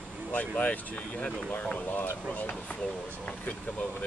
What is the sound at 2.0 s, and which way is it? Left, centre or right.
Speech, left.